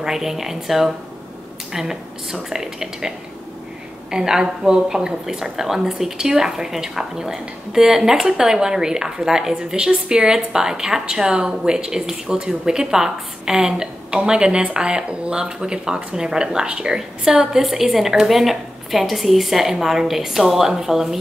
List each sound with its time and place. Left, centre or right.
0.0 s speech: centre